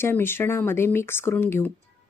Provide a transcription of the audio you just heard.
मिश्रणामध्ये मिक्स करून घेऊ.